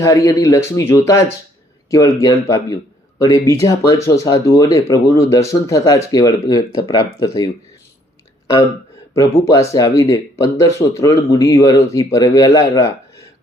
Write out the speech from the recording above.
આર્યની લક્ષ્મી જોતા જ કેવળ જ્ઞાન પામ્યું અને બીજા 500 સાધુઓને પ્રભુનું દર્શન થતાં જ કેવળ પ્રાપ્ત થયું. આમ પ્રભુ પાસે આવીને 1503 મુનિવરોથી પરવેલા.